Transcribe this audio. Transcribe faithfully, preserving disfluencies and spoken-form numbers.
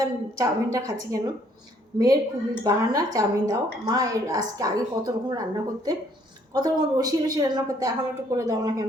চাউমিনটা খাচ্ছি কেন? মেয়ের খুবই বাহানা, চাউমিন দাও মা। এর আজকে আগে কত রকম রান্না করতে, কত রকম রসিয়ে রসিয়ে রান্না করতে, এখন একটু করে দাও না কেন?